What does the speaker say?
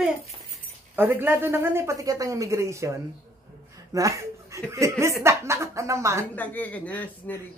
O, reglado na nga ne, pati ketang immigration. Na, misda na ka na naman. Hindi kaya kanya, sinari.